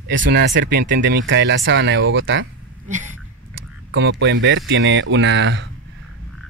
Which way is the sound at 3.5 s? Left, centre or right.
Right.